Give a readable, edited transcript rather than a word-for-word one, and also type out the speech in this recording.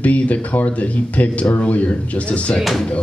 Be the card that he picked earlier just a second ago.